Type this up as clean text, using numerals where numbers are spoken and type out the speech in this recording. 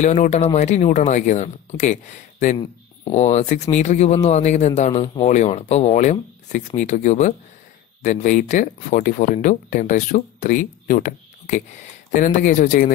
Kilo ന്യൂട്ടണെ മാറ്റി newton ആക്കിയതാണ്. Okay, then 6 metre cube എന്ന് പറഞ്ഞിരിക്കുന്നത് എന്താണ്? വോളിയമാണ്. അപ്പോൾ volume 6 metre cube, then weight 44 into 10 raise to 3 newton. Okay, then എന്തൊക്കെയാണ് ചോദിച്ചേക്കുന്നത്?